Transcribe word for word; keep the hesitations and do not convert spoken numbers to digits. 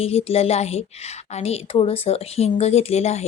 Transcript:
घेतलेलं आहे आणि थोडंसं हिंग घेतलेलं आहे.